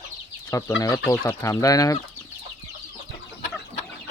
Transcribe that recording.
ชอบตัวไหนก็โทรสอบถามได้นะครับ